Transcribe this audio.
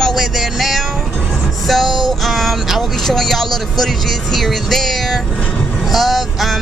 My way there now. So I will be showing y'all little footages here and there of